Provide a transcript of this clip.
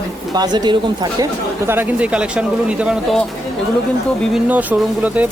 Budget এরকম থাকে, তো তারা কিন্তু এই কালেকশনগুলো নিতে পারেন। তো এগুলো কিন্তু বিভিন্ন শোরুমগুলোতে।